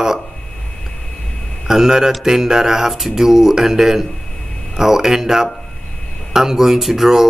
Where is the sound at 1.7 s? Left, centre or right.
Centre.